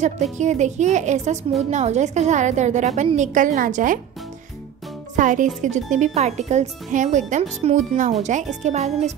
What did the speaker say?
जब तक ये देखिए ऐसा स्मूथ ना हो जाए, इसका सारा दरदरापन निकल ना जाए, सारे इसके जितने भी पार्टिकल्स हैं वो एकदम स्मूथ ना हो जाए। इसके बाद हम इस